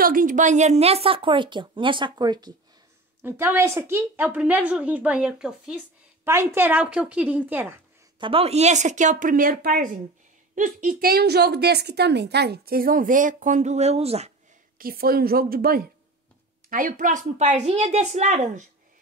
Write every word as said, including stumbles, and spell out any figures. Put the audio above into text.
Joguinho de banheiro nessa cor aqui, ó. Nessa cor aqui. Então, esse aqui é o primeiro joguinho de banheiro que eu fiz pra inteirar o que eu queria inteirar, tá bom? E esse aqui é o primeiro parzinho. E, e tem um jogo desse aqui também, tá, gente? Vocês vão ver quando eu usar, que foi um jogo de banheiro. Aí o próximo parzinho é desse laranja.